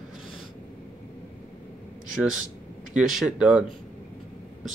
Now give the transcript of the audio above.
Just get shit done.